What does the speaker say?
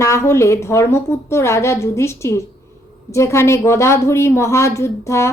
না হলে ধর্মপুত্র রাজা যুধিষ্ঠির যেখানে গদাধরী মহাযোদ্ধা।